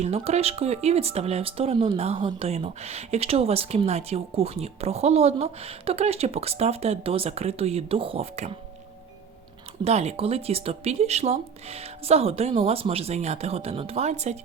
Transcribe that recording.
Кришкою і відставляю в сторону на годину. Якщо у вас в кімнаті у кухні прохолодно, то краще поставте до закритої духовки. Далі, коли тісто підійшло, за годину у вас може зайняти годину 20.